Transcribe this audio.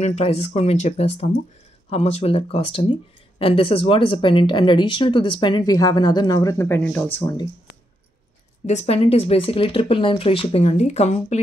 Prices కూడా మేము చెప్పేస్తాము, how much will that cost అని. And this is what is a pendant, and additional to this pendant we have another Navaratna pendant also అండి. This pendant is basically 999 free shipping అండి. Complete.